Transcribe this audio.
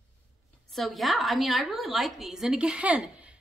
So yeah, I mean, I really like these. And again,